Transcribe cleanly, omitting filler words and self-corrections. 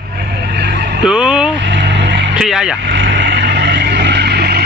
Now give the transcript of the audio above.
Two, three, आया।